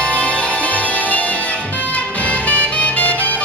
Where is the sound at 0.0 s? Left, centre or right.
Left.